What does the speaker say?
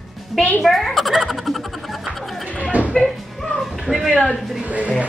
Bieber? Hindi mo yun, 3.